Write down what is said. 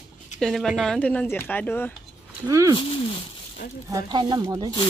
Cho nên bạn nói thì nó chỉ cái đó. Thay nó một cái gì.